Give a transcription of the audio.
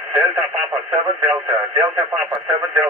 Delta Papa 7 Delta, Delta Papa 7 Delta.